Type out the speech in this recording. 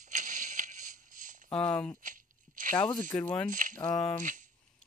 That was a good one.